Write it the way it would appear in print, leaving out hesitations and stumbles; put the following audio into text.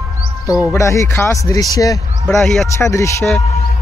तो बड़ा ही खास दृश्य, बड़ा ही अच्छा दृश्य।